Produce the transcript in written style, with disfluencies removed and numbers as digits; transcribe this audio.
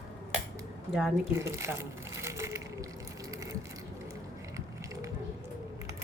ยานี่กินเป็นกำ